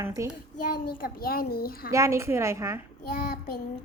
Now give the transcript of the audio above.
งสิ หญ้านี้กับหญ้านี้ค่ะ หญ้านี้คืออะไรคะ หญ้าเป็น